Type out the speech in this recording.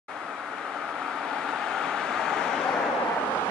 (no speech)